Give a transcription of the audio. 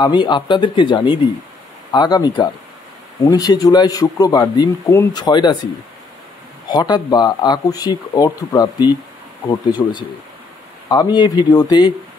আমি আপনাদেরকে জানিয়ে দিই, আগামীকাল 19শে জুলাই শুক্রবার দিন কোন 6 রাশি হঠাৎ বা আকস্মিক অর্থপ্রাপ্তি ঘটতে চলেছে। আমি এই ভিডিওতে